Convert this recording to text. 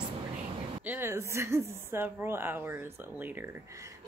It is several hours later.